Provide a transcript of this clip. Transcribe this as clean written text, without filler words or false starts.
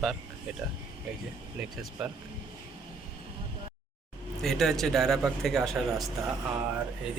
Park এটা, এই যে নেক্সাস পার্ক। এটা হচ্ছে ডায়রা পার্ক থেকে আসার রাস্তা। আর।